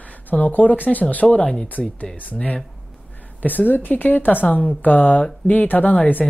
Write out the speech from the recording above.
その興梠選手の将来についてですね。で、鈴木啓太さんか李忠成選